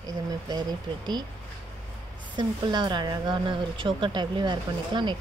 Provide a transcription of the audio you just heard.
இதுவுமே very pretty. சிம்பிளாக ஒரு அழகான ஒரு சோக்கர் டைப்லேயும் வேர் பண்ணிக்கலாம். நெக்.